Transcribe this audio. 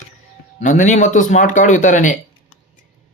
ನೋಂದಣಿ ಮತ್ತು smart card ವಿತರಣೆ.